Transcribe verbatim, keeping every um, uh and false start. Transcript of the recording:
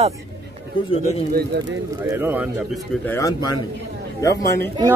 Because you're taking. I don't want the biscuit. I want money. You have money? No.